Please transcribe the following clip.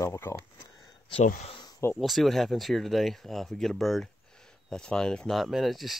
Robocall. So, well, we'll see what happens here today. If we get a bird, that's fine. If not, man, it's just